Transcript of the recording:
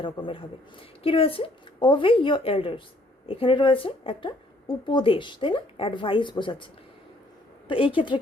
রকমের হবে। কি রয়েছে? Obey your elders. এখানে রয়েছে একটা উপদেশ, তাই না? অ্যাডভাইস বোঝাচ্ছে। তো এই ক্ষেত্রে।